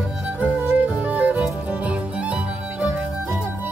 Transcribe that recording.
(no speech)